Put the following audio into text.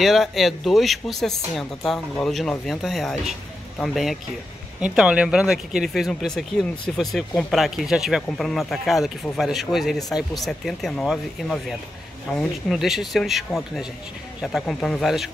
É 2 por 60, tá? No valor de R$ 90 também aqui. Então, lembrando aqui que ele fez um preço aqui, se você comprar aqui, já estiver comprando no atacado, que for várias coisas, ele sai por R$ 79,90. Então, não deixa de ser um desconto, né, gente? Já tá comprando várias